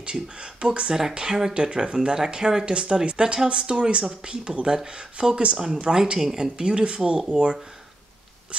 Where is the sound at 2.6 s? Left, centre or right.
Right.